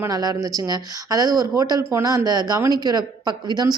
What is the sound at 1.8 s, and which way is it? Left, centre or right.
Speech, right.